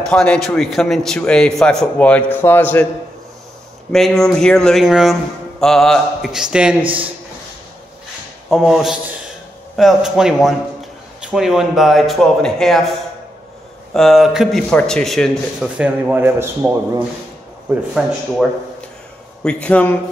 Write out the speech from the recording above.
Upon entry, we come into a 5-foot wide closet. Main room here, living room, extends almost, well, 21 by 12 and a half. Could be partitioned if a family wanted to have a smaller room with a French door. We come